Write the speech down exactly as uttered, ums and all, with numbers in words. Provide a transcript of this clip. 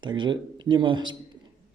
Także nie ma.